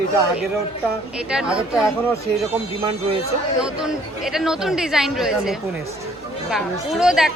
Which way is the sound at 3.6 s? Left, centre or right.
Centre.